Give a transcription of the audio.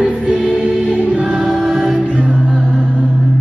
Everything I've got.